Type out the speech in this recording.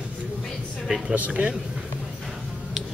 8 plus again.